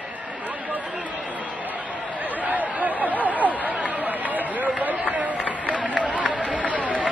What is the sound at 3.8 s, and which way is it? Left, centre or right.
Run, right.